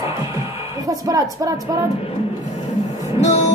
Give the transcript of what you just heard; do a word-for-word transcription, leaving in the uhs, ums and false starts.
Vou ficar separado, separado, separado. Não!